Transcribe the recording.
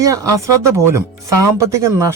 അശ്രദ്ധ പോലും സാമ്പത്തിക